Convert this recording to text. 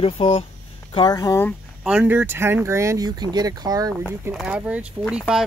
Beautiful car home. Under 10 grand, you can get a car where you can average 45